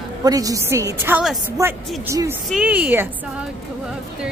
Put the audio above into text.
What did you see? Tell us, what did you see? I saw Glove.